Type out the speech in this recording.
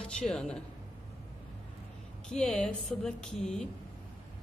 Stuartiana, que é essa daqui.